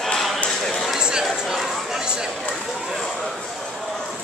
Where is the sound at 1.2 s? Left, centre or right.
Centre.